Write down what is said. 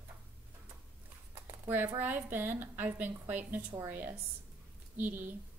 Wherever I've been, I've been quite notorious. Edie.